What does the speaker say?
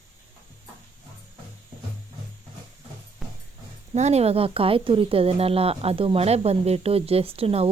ನಾನಿವಾಗ ಕಾಯಿ ತುರಿತಾ ಇದ್ದೀನಲ್ಲ, ಅದು ಮಣೆ ಬಂದುಬಿಟ್ಟು ಜಸ್ಟ್ ನಾವು.